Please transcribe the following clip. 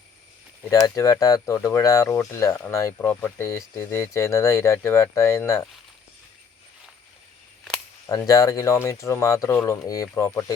ഈരാറ്റുപേട്ട തൊടുപുഴ റൂട്ടിലാണ് ഈ പ്രോപ്പർട്ടി സ്ഥിതി ചെയ്യുന്നത്. ഈരാറ്റുപേട്ടയിൽ നിന്ന് 5-6 കിലോമീറ്റർ മാത്രമേ ഉള്ളൂ ഈ പ്രോപ്പർട്ടി.